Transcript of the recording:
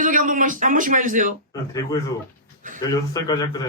소개 한 번씩만 해주세요. 난 대구에서 16살까지 학교.